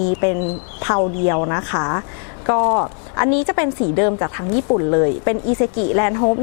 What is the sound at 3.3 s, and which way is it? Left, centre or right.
Speech, left.